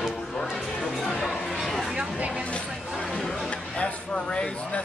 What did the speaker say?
Ask for a raise, and that's